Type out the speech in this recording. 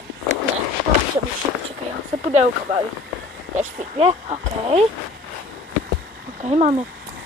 Nie, to musimy uciekające pudełko mamy. Też w filmie, okej. Okej, mamy.